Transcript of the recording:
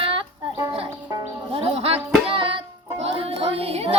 সোহাগ চাঁদ।